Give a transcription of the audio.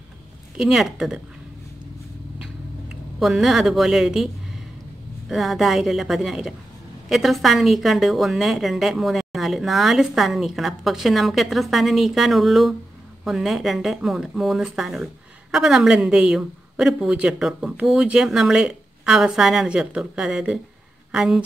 ഇനി അടുത്തത് 1 അതുപോലെ എഴുതി, അതായിരല്ല 10,000. എത്ര സ്ഥാനം നീക്കാണ്ട്? 1 2 3 4, 4 സ്ഥാനം നീക്കണം. പക്ഷെ നമുക്ക് എത്ര സ്ഥാനം നീക്കാനുള്ളൂ? 1 2 3, 3 സ്ഥാനമുള്ളൂ. അപ്പോൾ നമ്മൾ എന്ത് ചെയ്യും? ഒരു 0 ഇട്ട് കൊടുക്കും. 0 നമ്മൾ അവസാനമാണ് ചേർത്ത് കൊടുക്കുക. അതായത് 5.